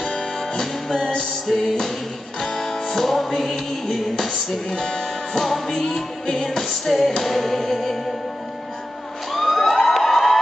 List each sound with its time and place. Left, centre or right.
0.0 s music: left
1.5 s music: centre
9.3 s emergency vehicle: centre